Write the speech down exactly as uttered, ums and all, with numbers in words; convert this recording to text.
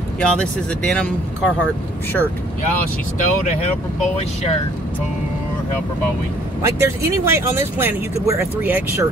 Y'all, this is a denim Carhartt shirt. Y'all, she stole the helper boy shirt. Poor helper boy. Like, there's any way on this planet you could wear a three X shirt.